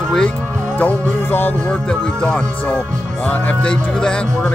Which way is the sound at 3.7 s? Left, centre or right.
Centre.